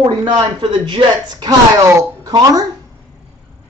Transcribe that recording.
49 for the Jets, Kyle Connor.